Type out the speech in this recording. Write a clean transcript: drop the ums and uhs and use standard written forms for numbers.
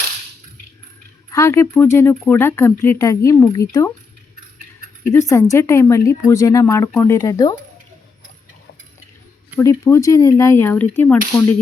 ಹಾಗೆ ಪೂಜೆನೂ ಕೂಡ ಕಂಪ್ಲೀಟಾಗಿ ಮುಗೀತು. ಇದು ಸಂಜೆ ಟೈಮಲ್ಲಿ ಪೂಜೆನ ಮಾಡ್ಕೊಂಡಿರೋದು. ನೋಡಿ, ಪೂಜೆನೆಲ್ಲ ಯಾವ ರೀತಿ ಮಾಡ್ಕೊಂಡಿದ್ದೀವಿ.